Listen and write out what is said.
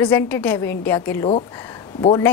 Represented है India के लोग, वो नहीं।